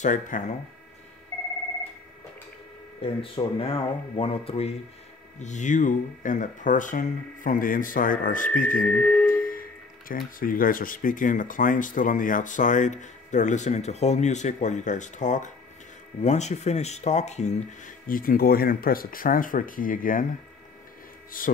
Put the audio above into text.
Side panel. And so now 103, you and the person from the inside are speaking. Okay, so you guys are speaking, the client's still on the outside. They're listening to hold music while you guys talk. Once you finish talking, you can go ahead and press the transfer key again. So